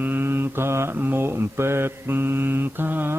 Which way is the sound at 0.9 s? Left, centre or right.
Right.